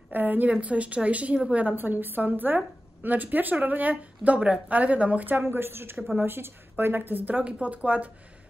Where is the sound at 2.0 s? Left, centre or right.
Right.